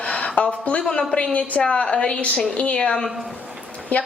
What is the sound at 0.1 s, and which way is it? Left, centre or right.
A woman's voice, left.